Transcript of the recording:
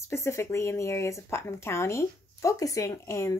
Specifically in the areas of Putnam County, focusing in